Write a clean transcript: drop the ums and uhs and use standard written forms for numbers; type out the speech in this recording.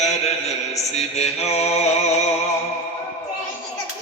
নসিব হয়।